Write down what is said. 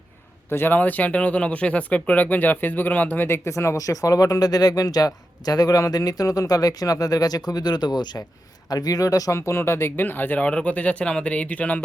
তো যারা আমাদের চ্যানেলটা নতুন অবশ্যই সাবস্ক্রাইব করে রাখবেন, যারা ফেসবুকের মাধ্যমে দেখতেছেন অবশ্যই ফলো বাটনটা দিয়ে রাখবেন, যাতে করে আমাদের নিত্য নতুন কালেকশন আপনাদের কাছে খুবই দ্রুত পৌঁছায়। আর ভিডিওটা সম্পূর্ণটা দেখবেন। আর যারা অর্ডার করতে যাচ্ছেন আমাদের এই দুইটা নাম্বার।